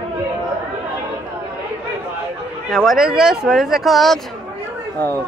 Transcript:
Now what is this? What is it called? Oh,